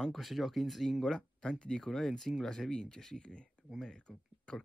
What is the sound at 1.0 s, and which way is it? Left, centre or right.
Speech, left.